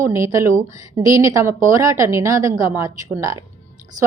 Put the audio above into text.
నేతలు దీన్ని తమ పోరాట నినాదంగా మార్చుకున్నారు.